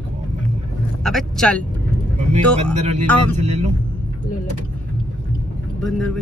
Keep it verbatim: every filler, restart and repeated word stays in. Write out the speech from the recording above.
अबे चल। तो मम्मी बंदर वाली लेन से ले लूं? ले लो। बंदर।